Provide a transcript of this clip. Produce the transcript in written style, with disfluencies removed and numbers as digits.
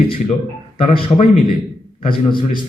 ছিল, তারা সবাই মিলে কাজী নজরুল ইসলাম।